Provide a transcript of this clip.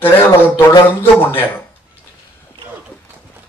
திரையுலகம் தொடர்ந்து முன்னேறும்.